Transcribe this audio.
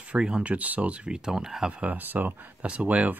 300 souls if you don't have her, so that's a way of